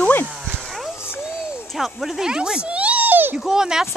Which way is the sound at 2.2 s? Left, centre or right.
Centre.